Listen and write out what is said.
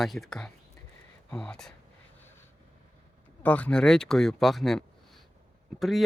Знахідка. От. Пахне редькою, пахне приємно.